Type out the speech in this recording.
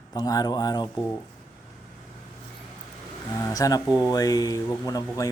Pang araw-araw po. Sana po ay wag mo na po kayo.